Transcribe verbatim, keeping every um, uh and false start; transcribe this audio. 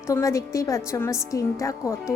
তোমরা দেখতেই পাচ্ছ আমার স্কিনটা কত।